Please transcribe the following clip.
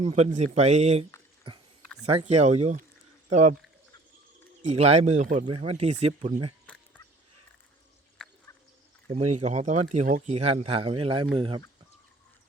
เพิ่นสิไป สระแก้วอยู่ แต่ว่า อีกหลายมื้อโพดไหมวันที่10พุ่นไหม แต่มื้อนี้ก็ของแต่วันที่6ขี้คร้านท่าไว้หลายมื้อครับ